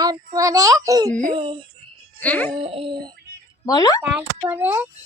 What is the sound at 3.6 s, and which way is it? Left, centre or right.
Music, centre.